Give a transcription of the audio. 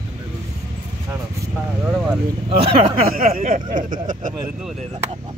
ആണോ? അതോടെ മാറി. മരുന്ന് പോലെ.